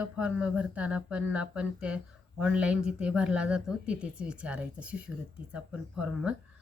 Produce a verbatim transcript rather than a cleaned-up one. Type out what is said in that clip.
Form भरताना पण आपण ते ऑनलाईन जिथे भरला जातो तिथेच विचारायचं शिष्यवृत्तीचा पण फॉर्म.